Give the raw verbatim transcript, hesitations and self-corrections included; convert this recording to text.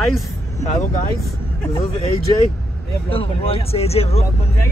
Guys, hello guys, this is A J. What's A J, bro?